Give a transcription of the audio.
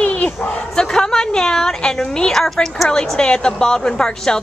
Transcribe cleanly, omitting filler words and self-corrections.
So come on down and meet our friend Curly today at the Baldwin Park Shelter.